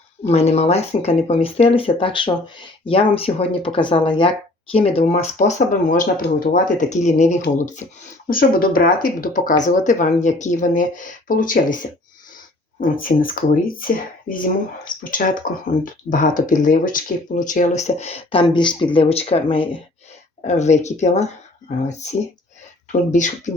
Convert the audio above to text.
У мене малесенька не помістилися, так що я вам сьогодні показала, якими двома способами можна приготувати такі ліниві голубці. Ну що, буду брати і буду показувати вам, які вони получилися. Оці на сковорідці візьму спочатку. Вон тут багато підливочки вийшло. Там більш підливочка википіла, а оці тут більш.